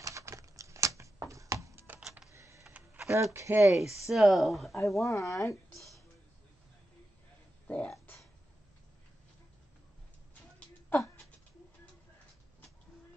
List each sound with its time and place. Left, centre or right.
0.0 s typewriter: right
2.3 s printer: right
3.0 s a sound: right
3.3 s speech: right
4.1 s speech: centre
5.0 s speech: left
7.6 s a sound: left